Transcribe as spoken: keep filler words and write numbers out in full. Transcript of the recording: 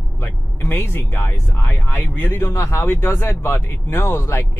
Like amazing, guys. I, I really don't know how it does it, but it knows like.